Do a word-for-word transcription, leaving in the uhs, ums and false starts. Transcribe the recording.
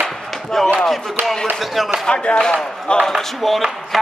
Yo, I keep it going with the illest. I got it. Uh, unless you want it.